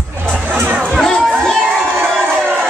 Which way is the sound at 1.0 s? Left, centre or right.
Centre.